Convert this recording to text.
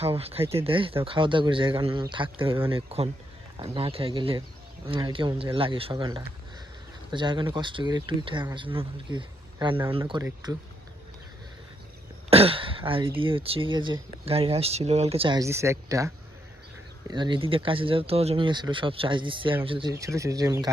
খাইতে দেয়, তো খাওয়া দাওয়া করে যায়, কারণ থাকতে হবে অনেকক্ষণ, আর না খেয়ে গেলে কেমন যে লাগে সকালটা। তো যার কারণে কষ্ট করে একটু উঠে আমার জন্য আর কি রান্না বান্না করে একটু। আর এদিকে হচ্ছে গিয়ে যে গাড়ি আসছিল কালকে, চার্জ দিচ্ছে একটা, এদিক দিয়ে কাছে যত জমি ছিল সব চার্জ দিচ্ছে। এখন শুধু ছোটো ছোটো।